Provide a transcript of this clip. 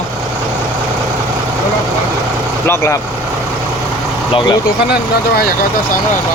ล็อกแล้วครับ ล็อกแล้ว ตัวคันนั้นเราจะมาอยากจะสั่งแล้ว